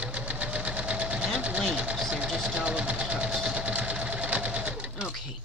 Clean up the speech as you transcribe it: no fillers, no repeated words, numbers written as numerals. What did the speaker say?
I have lamps. They're just all over the house. Okay.